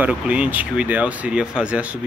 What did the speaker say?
Para o cliente que o ideal seria fazer a